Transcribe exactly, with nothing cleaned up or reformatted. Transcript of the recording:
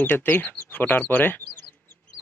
এটাতেই ফোটার পরে।